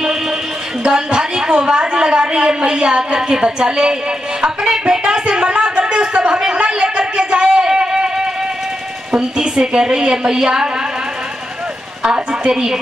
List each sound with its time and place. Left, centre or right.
0.8 s a woman's voice: centre
5.2 s a sound: centre
9.1 s a woman's voice: centre
12.0 s a woman's voice: centre